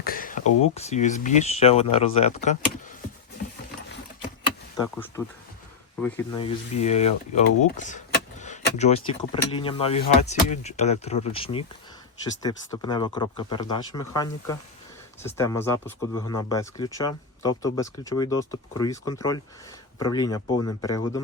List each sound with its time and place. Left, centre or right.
0.0 s speech: left
4.8 s speech: centre